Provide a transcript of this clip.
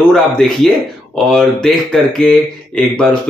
जरूर आप देखिए और देख करके एक बार उस।